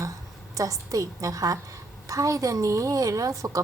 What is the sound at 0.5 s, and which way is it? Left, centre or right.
A woman's voice, right.